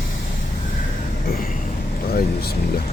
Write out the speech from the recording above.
Haydi bismillah.